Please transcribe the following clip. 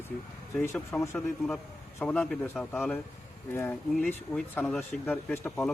তো এইসব সমস্যা যদি তোমরা সমাধান পেতে চাও তাহলে ইংলিশ উইথ সানোজা শিকদার পেজটা ফলো।